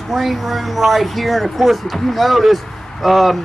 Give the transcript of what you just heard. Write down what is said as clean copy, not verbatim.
Screen room right here, and of course, if you notice,